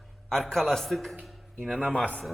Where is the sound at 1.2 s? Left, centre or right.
Centre.